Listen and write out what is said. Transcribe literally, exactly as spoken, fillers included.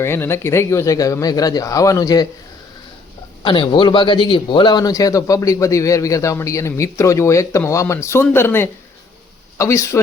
એને નક્કી થઈ ગયું છે કે હવે મેઘરાજે આવવાનું છે અને ભૂલ બાગાજી બોલાવાનું છે, તો પબ્લિક બધી વેર વિગેર થવા માંડી. અને મિત્રો જુઓ, એકદમ હવામાન સુંદર ને અવિશ્વ.